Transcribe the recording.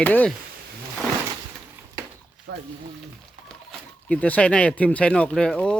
เด้อ กินแต่ไส้ใน ถิ่มไส้นอกเลย โอ้